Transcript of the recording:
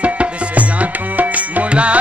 ڏسجان تون ملا.